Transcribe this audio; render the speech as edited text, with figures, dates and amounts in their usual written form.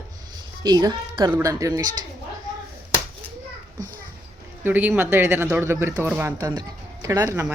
ಈಗ ಕರ್ದು ಬಿಡನ್ರಿ ಒಂದಿಷ್ಟು. ಹುಡುಗಿಗೆ ಮೊದಲು ಹೇಳಿದೆ ನಾನು, ದೊಡ್ಡ ಡಬ್ಬರಿ ತೊಗೊರ್ಬಾ ಅಂತಂದ್ರೆ ಕೇಳಾರಿ ನಮ್ಮ.